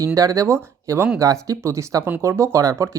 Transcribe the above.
Tinder দেবো এবং গাছটি প্রতিস্থাপন করব। করার পর।